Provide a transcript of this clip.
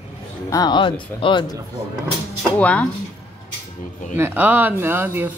עוד, עוד. וואה. מאוד מאוד יפה.